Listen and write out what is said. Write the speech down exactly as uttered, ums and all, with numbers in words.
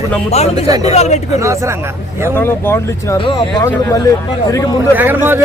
అనవసరంగా. గతంలో బాండ్లు ఇచ్చినారు. ఆ బాండ్లు మళ్ళీ తిరిగి ముందు జగన్మోహన్.